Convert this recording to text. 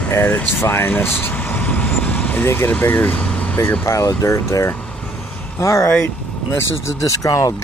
At its finest. I did get a bigger pile of dirt there. All right, this is the disgruntled.